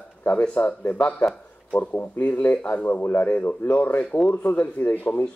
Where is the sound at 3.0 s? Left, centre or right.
Left.